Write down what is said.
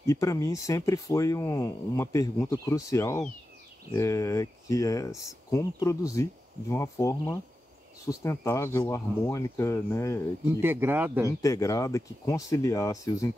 E para mim sempre foi uma pergunta crucial, que é como produzir de uma forma sustentável, harmônica, né, integrada, que conciliasse os